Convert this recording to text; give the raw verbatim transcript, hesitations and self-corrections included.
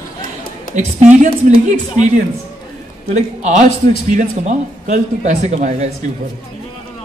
Experience मिलेगी, experience. तो like आज तू एक्सपीरियंस कमा, कल तू पैसे कमाएगा इसके ऊपर।